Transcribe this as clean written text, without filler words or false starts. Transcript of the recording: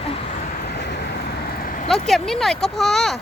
เราเก็บนิดหน่อยก็พอ